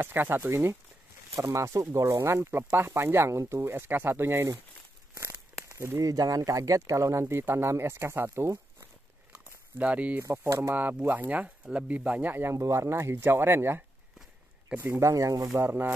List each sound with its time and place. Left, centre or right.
0.0 s speech: right
5.9 s speech: right
9.3 s a sound: right
10.2 s speech: right
12.5 s speech: right
15.0 s speech: right